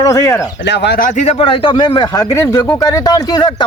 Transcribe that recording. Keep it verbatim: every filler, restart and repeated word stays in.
છે યાર. એટલે આ વાત સાચી છે, પણ અહીં તો મેં મેં હગરીને ભેગું કર્યું તો શું છે?